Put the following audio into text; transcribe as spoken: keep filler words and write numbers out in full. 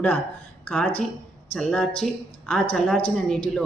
కాచి చల్లార్చి ఆ చల్లార్చిన నీటిలో.